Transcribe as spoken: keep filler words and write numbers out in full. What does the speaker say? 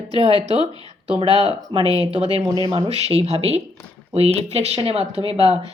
ক্ষেত্রে হয়তো তোমরা মানে তোমাদের মনের মানুষ সেইভাবেই ওই রিফ্লেকশনের মাধ্যমে বা।